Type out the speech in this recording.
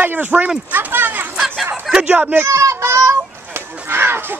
Thank you, Miss Freeman. Good job, Nick.